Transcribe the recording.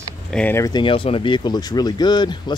And everything else on the vehicle looks really good. Let's